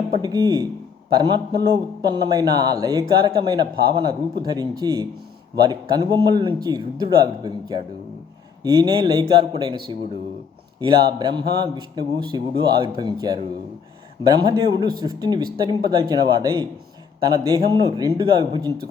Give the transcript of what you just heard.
అయినప్పటికీ పరమాత్మలో ఉత్పన్నమైన ఆ లయకారకమైన భావన రూపుధరించి వారి కనుబొమ్మల నుంచి రుద్రుడు ఆవిర్భవించాడు. ఈయనే లయకారకుడైన శివుడు. ఇలా బ్రహ్మ, విష్ణువు, శివుడు ఆవిర్భవించారు. బ్రహ్మదేవుడు సృష్టిని విస్తరింపదలిచిన వాడై తన దేహమును రెండుగా విభజించుకున్నాడు.